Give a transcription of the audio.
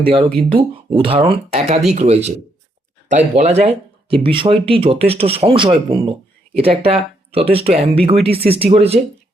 দেওয়ারও কিন্তু উদাহরণ একাধিক রয়েছে। তাই বলা যায় যে বিষয়টি যথেষ্ট সংশয়পূর্ণ। এটা একটা যথেষ্ট অ্যাম্বিগুইটির সৃষ্টি করেছে।